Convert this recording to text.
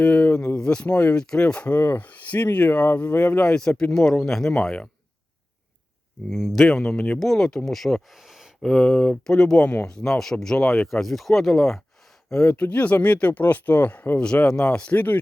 Весною відкрив сім'ї, а виявляється, підмору в них немає. Дивно мені було, тому що по-любому знав, що бджола якась відходила. Тоді замітив просто вже на слідуючий.